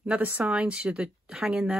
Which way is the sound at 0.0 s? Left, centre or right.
Centre.